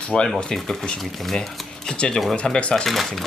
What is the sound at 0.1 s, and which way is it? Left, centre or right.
Speech, centre.